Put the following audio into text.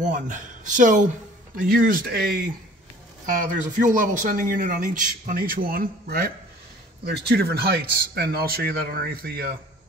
One. So I used a there's a fuel level sending unit on each one, right? There's two different heights, and I'll show you that underneath the